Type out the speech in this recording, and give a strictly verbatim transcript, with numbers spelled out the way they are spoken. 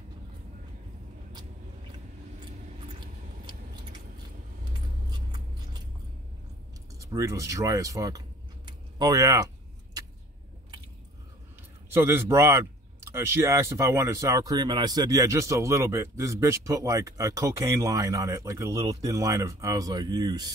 This burrito's dry as fuck. Oh, yeah. So this broad, uh, she asked if I wanted sour cream, and I said, yeah, just a little bit. This bitch put like a cocaine line on it, like a little thin line of, I was like, you.